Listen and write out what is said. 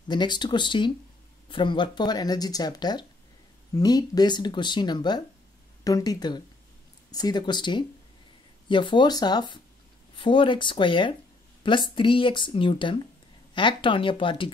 The next question from work power energy chapter, NEET based question number 23rd. See the question. A force of 4x squared plus 3x Newton act on a particle.